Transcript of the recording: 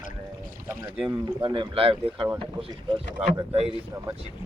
અને તમને જેમ બને એમ લાઈવ દેખાડવાની કોશિશ કરશું કે આપણે કઈ રીતના મચ્છી.